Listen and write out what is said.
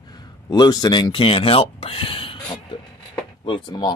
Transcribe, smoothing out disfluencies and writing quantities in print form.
Loosening can't help. Loosen them all.